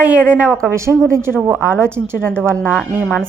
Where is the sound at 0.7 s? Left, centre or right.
Right.